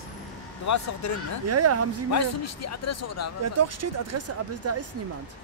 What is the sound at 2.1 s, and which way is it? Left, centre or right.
A man's voice, left.